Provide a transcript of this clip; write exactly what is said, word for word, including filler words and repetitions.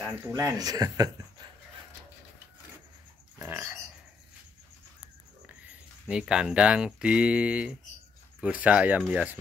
Tulen. Nah, ini kandang di Bursa Ayam Hias.